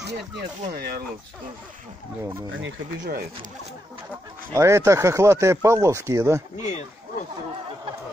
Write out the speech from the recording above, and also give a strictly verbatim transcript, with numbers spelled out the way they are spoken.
Нет, нет, вон они, орловцы тоже. Да, да, Они их обижают. А это хохлатые павловские, да? Нет, просто русские хохлаты.